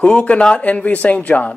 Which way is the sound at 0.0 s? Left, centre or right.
Left.